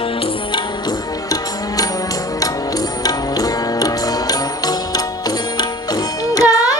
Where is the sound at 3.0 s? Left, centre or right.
Left.